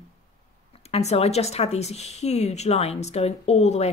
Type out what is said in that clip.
And so I just had these huge lines going all the way